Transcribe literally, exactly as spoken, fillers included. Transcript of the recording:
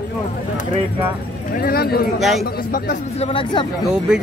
Greka. Ano lang, Kay baktas-baktas sila managsab. Tubig.